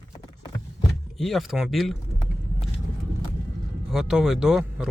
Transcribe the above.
І автомобіль готовий до